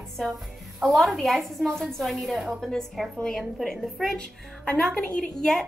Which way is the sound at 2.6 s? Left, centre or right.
Centre.